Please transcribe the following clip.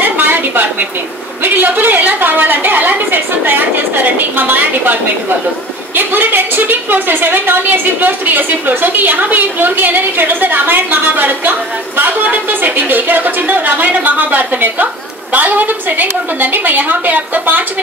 మాయా department ని. వీటి లోపల ఎలా కావాలంటే అలాంటి సెట్స్ తయారు చేస్తారండి మా మాయా డిపార్ట్మెంట్ వాళ్ళు. ये पूरे 10 शूटिंग फ्लोर्स है, 7 non AC floors, 3 AC floors. Okay, यहाँ पे ये फ्लोर के अंदर एक छोटा सा रामायण महाभारत का భాగవతం का సెట్టింగ్ है. ఇక్కడ ఒక చిన్న రామాయణ మహాభారతం యొక్క భాగవతం సెట్టింగ్ ఉంటుందండి. मैं यहाँ पे आपको 5